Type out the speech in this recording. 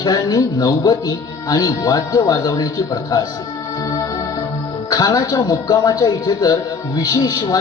खेळांनी नौबती आणि वाद्य वाजवण्याची प्रथा असे. खानाच्या मुक्कामाच्या इथे तर विशेष.